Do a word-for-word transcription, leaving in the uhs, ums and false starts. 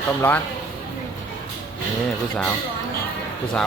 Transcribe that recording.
ต้มร้อน นี่ผู้สาว ผู้สาว